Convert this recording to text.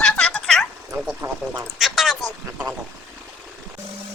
আমি ঠিক খাবো, তুমি যাও। 8টা বাজে। 8টা বাজে।